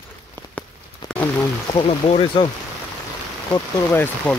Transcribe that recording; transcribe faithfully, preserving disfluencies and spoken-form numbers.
आम्माम, खोला बोरेछ हौ, कत्रो भएछ खोला।